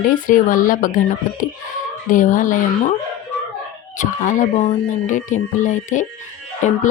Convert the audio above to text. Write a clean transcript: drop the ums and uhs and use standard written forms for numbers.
శ్రీ వల్లభ గణపతి దేవాలయము చాలా బాగుందండి టెంపుల్ అయితే. టెంపుల్.